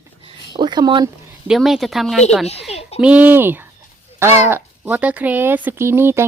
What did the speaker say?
อุ้ย come on เดี๋ยวแม่จะทำงานก่อน มี watercress ซุกินี่แตง